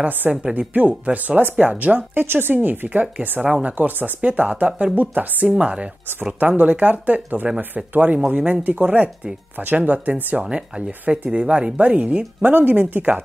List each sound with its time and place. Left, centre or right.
0.2 s speech: centre
0.6 s speech: right
6.4 s speech: right
10.4 s speech: centre
12.4 s speech: right